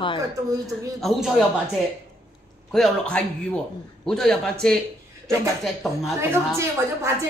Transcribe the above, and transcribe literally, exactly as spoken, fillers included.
係到佢仲要好彩有把遮，佢又落下雨喎，好彩有把遮，將把遮動下動下。你都唔知為咗把遮。